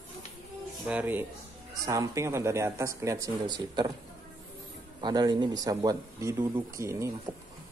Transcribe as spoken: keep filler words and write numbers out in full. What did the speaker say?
Dari samping atau dari atas kelihatan single seater. Padahal ini bisa buat diduduki, ini empuk.